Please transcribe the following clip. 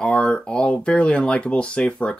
are all fairly unlikable, save for a